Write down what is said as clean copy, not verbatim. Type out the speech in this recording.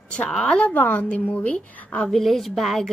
చాలా బాగుంది మూవీ. ఆ విలేజ్.